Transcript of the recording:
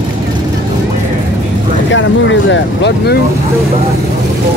What kind of moon is that? Blood moon?